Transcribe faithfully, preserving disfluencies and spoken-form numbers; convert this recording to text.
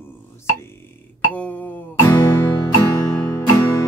Three, four.